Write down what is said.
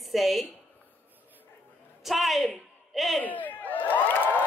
Say. Time in.